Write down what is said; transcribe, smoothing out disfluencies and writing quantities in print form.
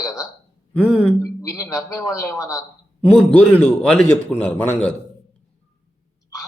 కదా, విని నమ్మే వాళ్ళు ఏమన్నా? మూడు గొర్రెలు వాళ్ళే చెప్పుకున్నారు, మనం కాదు.